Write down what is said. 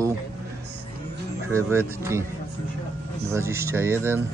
Krewetki 21.